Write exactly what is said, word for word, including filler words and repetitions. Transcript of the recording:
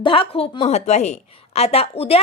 खूप महत्त्व आहे. आता उद्या.